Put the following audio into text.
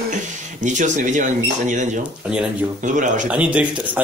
Ničeho si neviděl ani nic, ani jeden díl? Ani jeden díl. No dobrá, že... Ani Drifters.